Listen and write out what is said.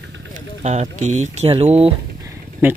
Tí kia lu.